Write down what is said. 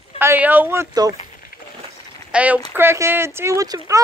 Hey, yo, what the? Hey, yo, crackhead G, what you doing?